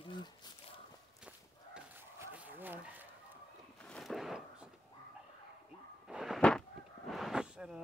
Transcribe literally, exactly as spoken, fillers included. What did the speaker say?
One, eight, set up.